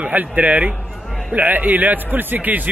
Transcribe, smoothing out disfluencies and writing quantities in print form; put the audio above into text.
بحال الدراري والعائلات كلشي كيجي.